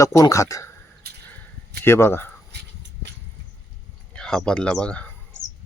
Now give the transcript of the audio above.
कोण खात? हे बघा, हा बदला बघा.